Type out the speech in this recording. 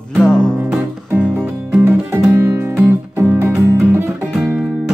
Love.